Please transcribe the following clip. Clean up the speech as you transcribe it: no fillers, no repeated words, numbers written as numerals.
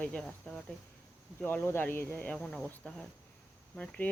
হয়ে যায়, রাস্তাঘাটে জলও দাঁড়িয়ে যায়, এমন অবস্থা হয়। মানে ট্রেন।